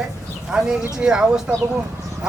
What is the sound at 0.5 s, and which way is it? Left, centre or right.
Speech, centre.